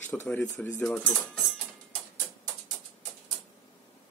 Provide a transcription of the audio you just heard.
Что творится везде вокруг.